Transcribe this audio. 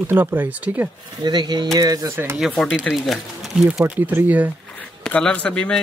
उतना प्राइस, ठीक है। ये देखिए, ये जैसे ये 43 का है, ये 43 है। कलर सभी में।